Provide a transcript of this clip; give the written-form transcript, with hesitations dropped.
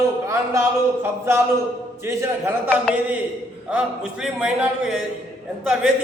కాండాలు, కబ్జాలు చేసిన ఘనత మీది. ముస్లిం మైనార్టీ ఎంత వేధి.